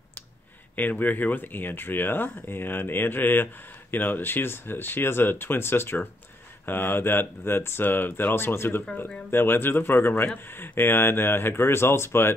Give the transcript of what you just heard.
And we're here with Andrea. And Andrea, you know, she has a twin sister that also went through the program. That went through the program, right? Yep. And had great results. But